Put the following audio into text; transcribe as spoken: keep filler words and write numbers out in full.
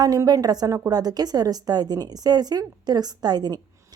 ಆ ನಿಂಬೆಹಣ್ಣು ರಸನ ಕೂಡ ಅದಕ್ಕೆ ಸೇರಿಸ್ತಾ ಇದ್ದೀನಿ. ಸೇರಿಸಿ ತಿರುಗಿಸ್ತಾ ಇದ್ದೀನಿ.